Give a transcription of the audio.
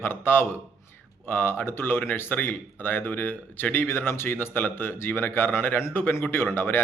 ഭർത്താവ് അടുത്തുള്ള ഒരു നഴ്സറിയിൽ, അതായത് ഒരു ചെടി വിതരണം ചെയ്യുന്ന സ്ഥലത്ത് ജീവനക്കാരനാണ്. 2 പെൺകുട്ടികളുണ്ട്. അവരെ